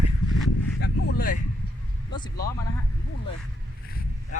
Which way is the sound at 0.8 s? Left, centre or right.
Left.